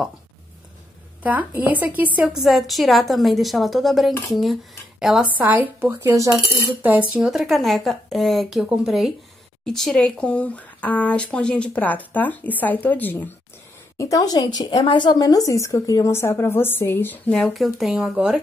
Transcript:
Ó. Tá? E esse aqui, se eu quiser tirar também, deixar ela toda branquinha, ela sai, porque eu já fiz o teste em outra caneca que eu comprei e tirei com a esponjinha de prato, tá? E sai todinha. Então, gente, é mais ou menos isso que eu queria mostrar pra vocês, né? O que eu tenho agora.